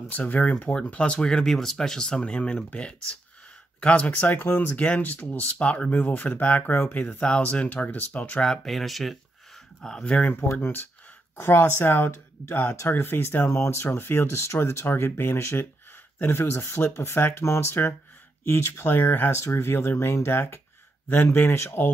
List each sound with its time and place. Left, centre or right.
0.1 s speech: left
0.8 s speech: left
3.8 s speech: left
4.6 s speech: left
8.5 s speech: centre
10.0 s speech: left
10.6 s speech: left
11.3 s speech: left
13.6 s speech: left
13.8 s speech: left
16.9 s speech: left
17.3 s speech: left
19.3 s speech: left